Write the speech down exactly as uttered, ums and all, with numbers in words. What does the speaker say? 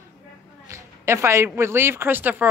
If I would leave Christopher